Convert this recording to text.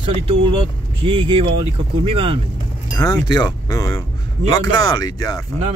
Olvad, és jéggé válik, akkor mivel menni? Hát, ja. Laknál itt Gyárfán? Nem.